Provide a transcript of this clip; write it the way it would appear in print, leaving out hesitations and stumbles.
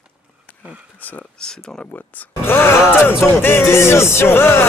Hop, ça c'est dans la boîte. Raton d'émission.